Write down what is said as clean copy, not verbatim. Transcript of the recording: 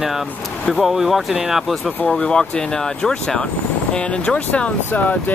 Before we walked in Annapolis, before we walked in Georgetown, and in Georgetown's day.